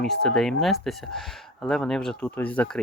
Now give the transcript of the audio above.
Місце, де їм нестися, але вони вже тут ось закриті.